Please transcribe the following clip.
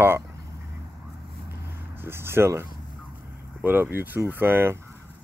Park. Just chilling. What up, YouTube fam?